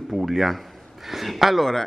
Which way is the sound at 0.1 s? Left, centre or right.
Centre.